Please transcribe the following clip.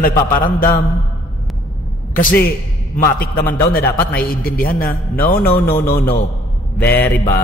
Nagpaparamdam. Kasi matik naman daw na dapat naiintindihan na. No, no, no, no, no. Very bad.